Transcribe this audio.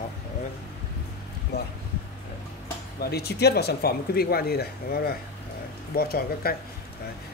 Và đi chi tiết vào sản phẩm quý vị các bạn nhìn này, đúng không này? Bo tròn các cạnh. Đấy.